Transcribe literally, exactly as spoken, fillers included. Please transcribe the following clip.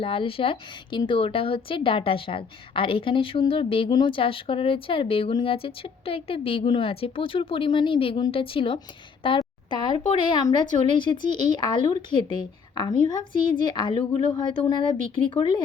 লাল শাক, কিন্তু ওটা হচ্ছে ডাঁটা শাক। আর এখানে সুন্দর বেগুনও চাষ করা রয়েছে, আর বেগুন গাছে ছোট্ট একটা বেগুনও আছে, প্রচুর পরিমাণেই বেগুনটা ছিল। তার তারপরে আমরা চলে এসেছি এই আলুর ক্ষেতে। আমি ভাবছি যে আলুগুলো হয়তো ওনারা বিক্রি করলে।